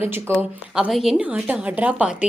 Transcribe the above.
புரிஞ்சுக்கோ. அவ என்ன ஆட்டம் ஆடுறா பாத்தி.